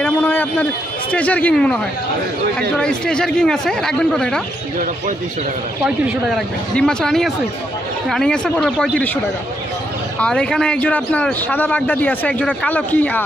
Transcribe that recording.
এটা মনে হয় আপনার স্ট্রেচার কিং মনে হয়, একজোড়া স্ট্রেচার কিং আছে। রাখবেন কোথায় এটা? 3500 টাকা। 3500 টাকা রাখবেন। ডিম মাছ রানিং আছে? রানিং আছে, পড়বে 3500 টাকা। আর এখানে একজোড়া আপনার সাদা বাগদাদি আছে, একজোড়া কালো কি।